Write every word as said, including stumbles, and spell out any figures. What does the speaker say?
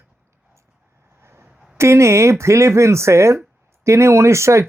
তিনি ফিলিপিন্সের। তিনি উনিশশো।